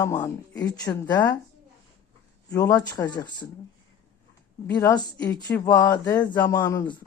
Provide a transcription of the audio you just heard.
Zaman içinde yola çıkacaksın. Biraz iki vade zamanınız.